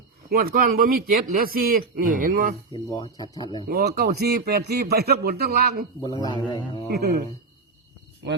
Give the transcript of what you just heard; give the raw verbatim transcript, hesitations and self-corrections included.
งวดก้อนบ่มีเจ็ดเหลือสี่นี่เห็นบ่ เห็นบ่ชัดๆเลย โอ้เก้าสี่แปดสี่ไปทั้งบนทั้งล่าง บนล่างๆเลยอ๋อ